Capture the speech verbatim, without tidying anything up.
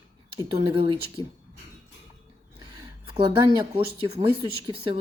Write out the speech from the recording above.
І то невеличкі. Вкладання коштів, мисочки все.